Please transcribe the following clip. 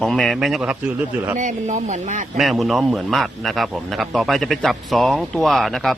ของแม่แม่ยังก็ครับซื้อลืมซื้อเหรอครับ แม่บุญน้อมเหมือนมาด แม่บุญน้อมเหมือนมาดนะครับผมนะครับต่อไปจะไปจับ 2 ตัวนะครับ